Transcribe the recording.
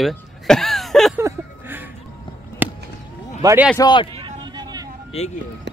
बढ़िया शॉट, एक ही है।